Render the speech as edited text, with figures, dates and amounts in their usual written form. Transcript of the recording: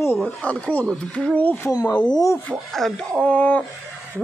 And call it bro for my love and.